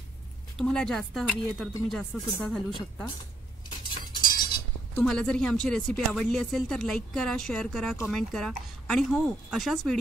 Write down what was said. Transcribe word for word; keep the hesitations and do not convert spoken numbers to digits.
तुम्हाला जास्त हवी आहे तर तुम्ही जास्तसुद्धा घालू शकता. तुम्हाला जर ही आमची रेसिपी आवडली असेल तर लाईक करा, शेअर करा, कमेंट करा आणि हो, अशाच व्हिडिओ.